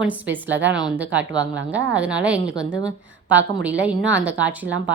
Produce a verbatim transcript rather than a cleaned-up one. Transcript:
ஸ்பேஸில் தான் நான் வந்து காட்டுவாங்களாங்க. அதனால எங்களுக்கு வந்து பார்க்க முடியல. இன்னும் அந்த காட்சியெலாம்.